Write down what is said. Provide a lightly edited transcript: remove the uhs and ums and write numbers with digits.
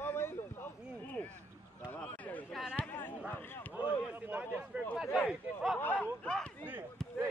Caraca.